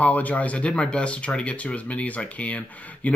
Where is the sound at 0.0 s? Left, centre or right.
Left.